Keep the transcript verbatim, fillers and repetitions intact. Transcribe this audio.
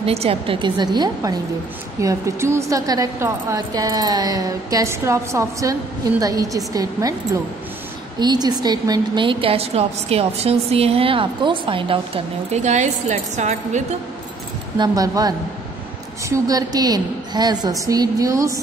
अपने चैप्टर के ज़रिए पढ़ेंगे। You have to choose the correct cash crops option in the each statement below. Each statement में cash crops के options दिए हैं, आपको find out करने। Okay guys, let's start with number one. Sugar cane has a sweet juice.